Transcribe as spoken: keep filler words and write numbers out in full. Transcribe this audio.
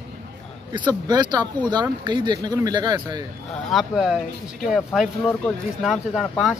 इससे बेस्ट आपको उदाहरण कहीं देखने को नहीं मिलेगा ऐसा है। आप इसके फाइव फ्लोर को जिस नाम से जाना, पांच।